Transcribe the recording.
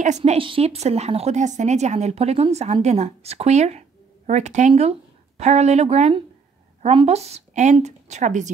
أسماء ال shapes اللي هناخدها السنة دي عن ال polygons؟ عندنا square، rectangle، parallelogram، rhombus and trapezium.